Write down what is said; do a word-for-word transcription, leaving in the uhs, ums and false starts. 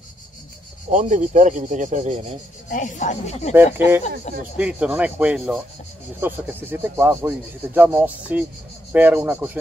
Onde evitare che vi tagliate le vene, Eh, infatti. Perché lo spirito non è quello, il discorso è che se siete qua voi vi siete già mossi per una coscienza.